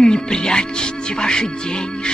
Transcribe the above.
Не прячьте ваши денежки.